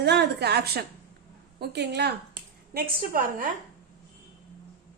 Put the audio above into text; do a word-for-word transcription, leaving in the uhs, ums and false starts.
அதுதான் அதுக்கு ஆக்ஷன், ஓகேங்களா? நெக்ஸ்ட் பாருங்க.